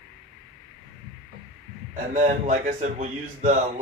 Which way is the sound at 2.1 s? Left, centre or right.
Right.